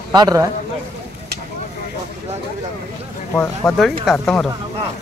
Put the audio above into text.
କାଠର କଦଳୀ କାର ତମର?